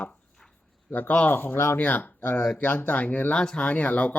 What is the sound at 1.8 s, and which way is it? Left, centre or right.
Speech, left.